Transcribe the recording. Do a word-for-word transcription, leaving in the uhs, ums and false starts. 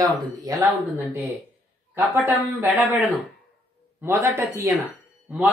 ఉంటుంది. ఎలా ఉంటుందంటే, కపటం బెడబెడను మొదట తీయన.